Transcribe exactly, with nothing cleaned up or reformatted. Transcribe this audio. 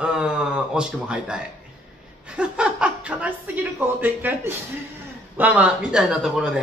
うーん、惜しくも敗退。悲しすぎる、この展開。まあまあ、みたいなところで。